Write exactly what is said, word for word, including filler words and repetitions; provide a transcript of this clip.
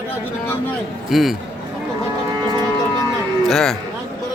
যদি কেউ নাই হুম অত কথাবার্তা বলার দরকার নাই। হ্যাঁ। একবারে।